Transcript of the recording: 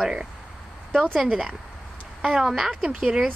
Built into them. And all Mac computers